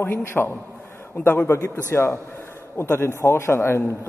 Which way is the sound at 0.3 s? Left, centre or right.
Left.